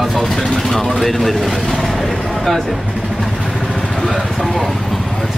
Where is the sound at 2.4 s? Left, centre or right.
Centre.